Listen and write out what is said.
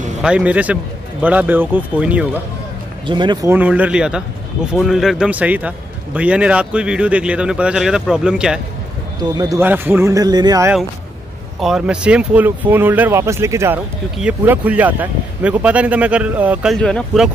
भाई मेरे से बड़ा बेवकूफ़ कोई नहीं होगा। जो मैंने फ़ोन होल्डर लिया था वो फ़ोन होल्डर एकदम सही था। भैया ने रात को ही वीडियो देख लिया था, उन्हें पता चल गया था प्रॉब्लम क्या है। तो मैं दोबारा फ़ोन होल्डर लेने आया हूँ और मैं same phone holder वापस लेके जा रहा हूँ, क्योंकि ये पूरा खुल जाता है। मेरे को पता नहीं था, मैं कल जो है ना पूरा।